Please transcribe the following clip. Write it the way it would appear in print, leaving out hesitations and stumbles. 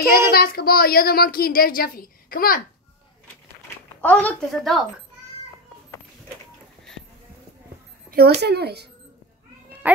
You're the basketball, you're the monkey, and there's Jeffy. Come on. Oh, look, there's a dog. Hey, what's that noise? I